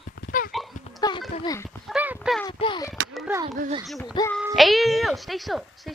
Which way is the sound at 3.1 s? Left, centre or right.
Centre.